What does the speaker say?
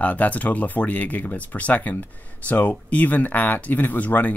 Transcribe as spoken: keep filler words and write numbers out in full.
Uh, that's a total of forty-eight gigabits per second. So even at even if it was running